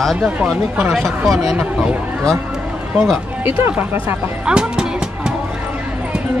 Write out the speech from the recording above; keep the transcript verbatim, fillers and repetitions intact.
Ada kok, ini rasa corn enak tau. Lah, mau nggak? Itu apa? Rasa apa? I want this.